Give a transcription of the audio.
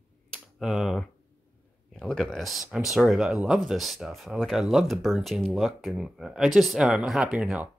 Yeah, look at this. I'm sorry, but I love this stuff. I love the burnt in look, and I'm happier than hell.